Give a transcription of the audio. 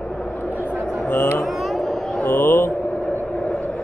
Ha? Oo.